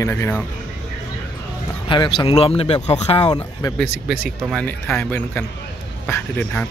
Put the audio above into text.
ນີ້ນະພີ່ນ້ອງ ຖ່າຍແບບສັງລວມໃນແບບຄ່າວໆເນາະ ແບບເບສິກເບສິກປະມານນີ້ ຖ່າຍໃຫ້ເບິ່ງນຳກັນ. ໄປ ເດີນທາງ.